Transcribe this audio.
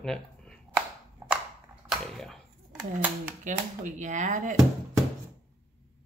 There you go. There we go. We got it.